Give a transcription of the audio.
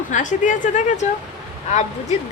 হাসি দিয়েছে দেখেছো? আব্বুজি।